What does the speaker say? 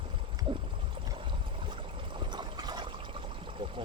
ตกมา